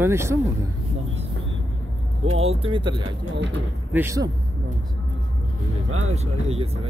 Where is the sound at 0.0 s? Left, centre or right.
Centre.